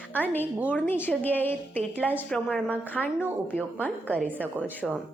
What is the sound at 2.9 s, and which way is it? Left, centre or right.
A woman's voice, left.